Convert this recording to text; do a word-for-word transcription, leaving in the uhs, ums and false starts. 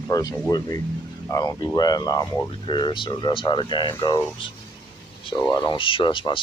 Person with me. I don't do riding lawnmower repairs, so that's how the game goes. So I don't stress myself.